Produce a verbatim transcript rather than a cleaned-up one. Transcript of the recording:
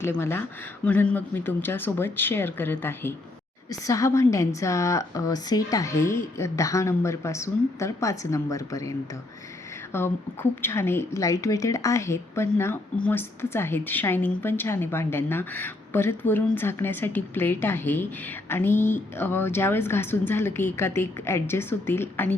मला, म्हणून मग मी तुमच्यासोबत शेअर करत आहे. सहा भांड्यांचा सेट आहे, दहा नंबरपासून तर पाच नंबरपर्यंत. खूप छान आहे, लाईट वेटेड आहेत पण ना मस्तच आहेत, शायनिंग पण छान आहे भांड्यांना. परत वरून झाकण्यासाठी प्लेट आहे आणि ज्यावेळेस घासून झालं की एकात एक ॲडजस्ट होतील आणि.